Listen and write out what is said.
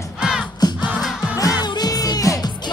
네, 우리.